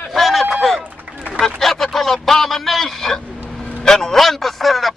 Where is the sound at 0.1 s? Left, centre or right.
Centre.